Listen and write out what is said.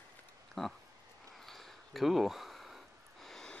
Huh. Cool.